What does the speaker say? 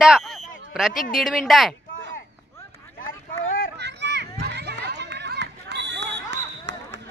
प्रतीक 1.5 minute आहे.